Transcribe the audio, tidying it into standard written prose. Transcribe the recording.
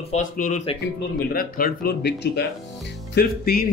First floor और second flour mill रहा है, थर्ड फ्लोर बिक चुका है। सिर्फ 3।